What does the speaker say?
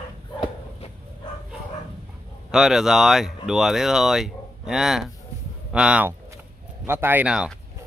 Thôi được rồi, đùa thế thôi nhá. Nào, bắt tay nào.